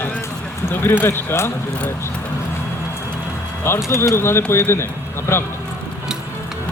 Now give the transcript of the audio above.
Dogryweczka. Bardzo wyrównany pojedynek, naprawdę.